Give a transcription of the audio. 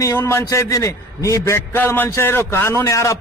ಇವನ್ ಮನುಷ್ಯ ಇದ್ದೀನಿ, ನೀ ಬೆಕ್ಕಾದ ಮನುಷ್ಯ ಇರೋ. ಕಾನೂನು ಯಾರ.